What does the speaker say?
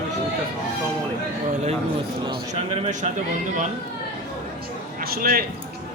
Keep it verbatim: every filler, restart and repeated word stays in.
শুভেচ্ছা। আসসালামু আলাইকুম। ওয়ালাইকুম আসসালাম। সংগ্রামের সাথে বন্ধুগণ, আসলে।